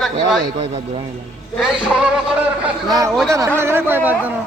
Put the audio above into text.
কয় পাক ঘুরানি লাগে? এই 16 বছরের না, ওইটা না লাগে না, কয় পাক জানো?